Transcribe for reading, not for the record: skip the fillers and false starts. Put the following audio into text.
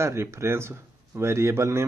Reference variable name.